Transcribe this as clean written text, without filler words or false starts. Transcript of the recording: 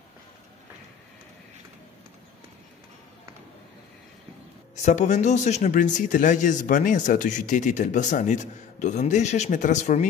Sapo vendosesh në brendësi të lagjes Banesa të qytetit të Elbasanit, do të ndeshesh me transformimin.